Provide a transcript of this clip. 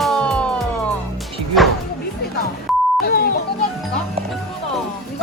비교. 이거 미피다. 이거 뽑아줄까? 예쁘다.